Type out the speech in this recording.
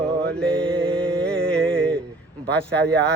জলে ভাসাইয়া।